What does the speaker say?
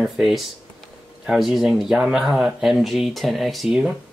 Interface. I was using the Yamaha MG10XU.